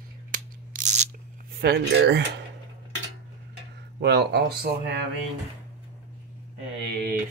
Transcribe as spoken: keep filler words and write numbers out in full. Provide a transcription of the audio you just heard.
fender, while also having a